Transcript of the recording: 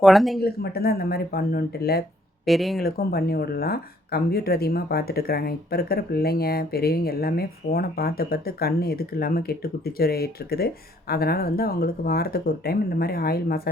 குழந்தைங்களுக்கு மட்டும்தான் இந்த மாதிரி பண்ணணுன்ட்டு இல்லை, பெரியவங்களுக்கும் பண்ணி விடலாம். கம்ப்யூட்டர் அதிகமாக பார்த்துட்டு இருக்கிறாங்க. இப்போ இருக்கிற பிள்ளைங்க பெரியவங்க எல்லாமே ஃபோனை பார்த்து பார்த்து கண் எதுக்கு இல்லாமல் கெட்டு குட்டிச்சோறு ஆகிட்டுருக்குது. அதனால் வந்து அவங்களுக்கு வாரத்துக்கு ஒரு டைம் இந்த மாதிரி ஆயில் மசாஜ்.